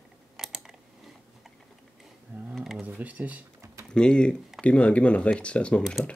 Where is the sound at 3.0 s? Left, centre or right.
Right.